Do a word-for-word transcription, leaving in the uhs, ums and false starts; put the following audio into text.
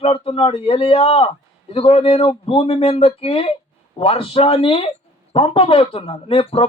మాట్లాడుతున్నాడు, ఏలియా, ఇదిగో నేను భూమి మీదకి వర్షాన్ని పంపబోతున్నాను. నేను.